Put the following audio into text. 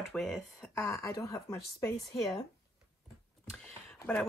With I don't have much space here, but I